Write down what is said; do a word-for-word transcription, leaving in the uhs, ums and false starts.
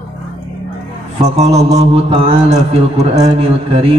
Faqala Allahu ta'ala fil Qur'anil Karim.